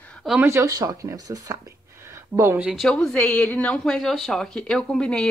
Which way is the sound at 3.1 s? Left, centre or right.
Left.